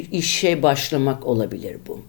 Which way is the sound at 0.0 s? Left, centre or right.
Centre.